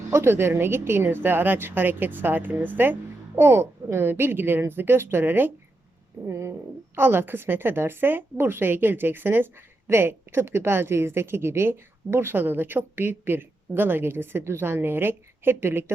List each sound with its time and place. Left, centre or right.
0.1 s a woman's voice: right
6.2 s a sound: right
6.9 s a woman's voice: right